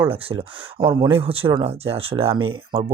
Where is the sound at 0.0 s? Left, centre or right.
Right.